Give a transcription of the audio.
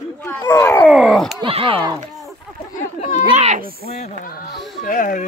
Oh! Yes! That